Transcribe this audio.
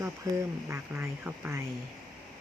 ก็เพิ่มบากลายเข้าไป